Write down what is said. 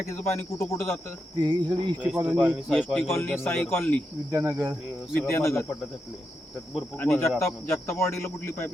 टाकीचं पाणी कुठं कुठं जातं? ती ST colony. ST colony, Sai colony, Vidyanagar. Vidyanagar. त्यात भरपूर आणि जगतापवाडीला कुठली पाईप?